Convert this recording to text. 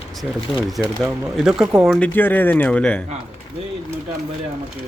ചെറുത് മതി. ചെറുതാകുമ്പോൾ ഇതൊക്കെ ക്വാണ്ടിറ്റി ഒരേ തന്നെയാവും അല്ലേ? ആ, അതെ. ഇത് 250 ഗ്രാമൊക്കെ.